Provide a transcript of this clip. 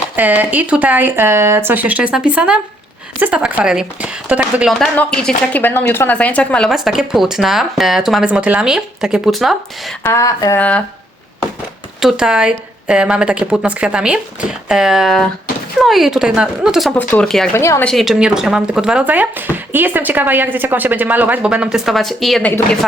I tutaj coś jeszcze jest napisane. Zestaw akwareli. To tak wygląda. No i dzieciaki będą jutro na zajęciach malować takie płótna. Tu mamy z motylami takie płótno, a tutaj mamy takie płótno z kwiatami. No i tutaj, no to są powtórki jakby, nie? One się niczym nie różnią, mamy tylko dwa rodzaje. I jestem ciekawa, jak dzieciakom się będzie malować, bo będą testować i jedne, i drugie.